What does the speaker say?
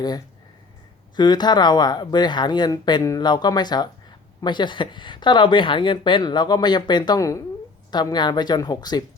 เลย คือถ้าเราอ่ะบริหารเงินเป็นเราก็ไม่ใช่ ถ้าเราบริหารเงินเป็น เราก็ไม่จำเป็นต้อง ทำงานไปจน60